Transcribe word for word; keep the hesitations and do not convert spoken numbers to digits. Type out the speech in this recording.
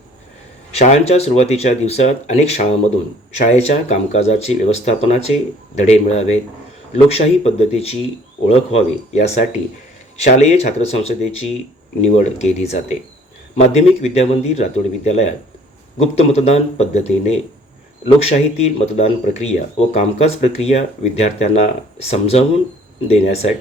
शाळांच्या सुरुवातीच्या दिवसात अनेक शाळांमधून शाळेच्या कामकाजाचे व्यवस्थापनाचे धडे मिळावेत, लोकशाही पद्धतीची ओळख व्हावी यासाठी शालेय छात्रसंसदेची निवड केली जाते. माध्यमिक विद्यामंदिर रातोळी विद्यालयात गुप्त मतदान पद्धतीने लोकशाहीतील मतदान प्रक्रिया व कामकाज प्रक्रिया विद्यार्थ्यांना समजावून देण्यासाठी.